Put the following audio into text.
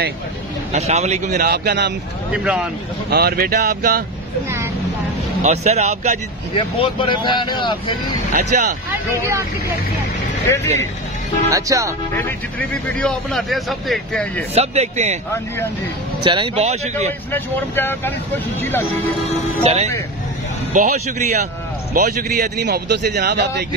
अस्सलाम वालेकुम जनाब, आपका नाम? इमरान। और बेटा आपका? और सर आपका? ये बहुत बड़े फैन है आपके जी। अच्छा। डेली। अच्छा। डेली जितनी भी वीडियो आप बनाते हैं सब देखते हैं ये। सब देखते हैं। हाँ जी, हाँ जी। चलें, बहुत शुक्रिया। इसने शोरूम जाया कल, इसको शीशी लगी है। चलें, बहुत शुक्रिया, बहुत शुक्रिया, इतनी मोहब्बतों से जनाब आप देखते।